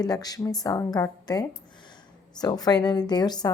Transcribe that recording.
Lakshmi song ಹಾಕ್ದೆ. So finally ದೇವ್ರ song.